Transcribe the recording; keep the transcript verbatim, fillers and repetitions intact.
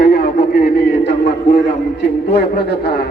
ยาวประเพณีจังหวัดบุรีรัมย์ชิงถ้วยพระราชทาน